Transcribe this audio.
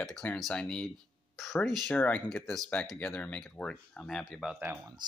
Got the clearance I need. Pretty sure I can get this back together and make it work. I'm happy about that one.